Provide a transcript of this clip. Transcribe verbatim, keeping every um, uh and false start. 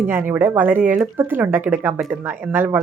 ഞാനിവിടെ വളരെ എളുപ്പത്തിൽ ഉണ്ടാക്കിയെടുക്കാൻ പറ്റുന്ന എന്നാൽ.